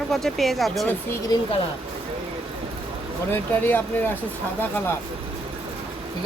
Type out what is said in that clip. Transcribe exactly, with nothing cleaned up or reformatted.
গজে পেয়ে যাচ্ছেন। এটা হলো sea green colour, পরেরটারই আপনার আছে সাদা কালার। ঠিক।